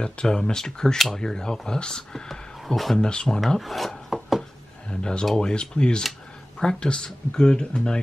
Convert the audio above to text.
Got Mr. Kershaw here to help us open this one up. And as always, please practice good knife.